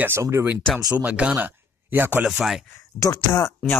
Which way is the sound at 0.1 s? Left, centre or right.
Right.